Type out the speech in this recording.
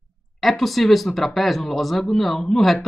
É possível isso no trapézio? No losango? Não. No retângulo?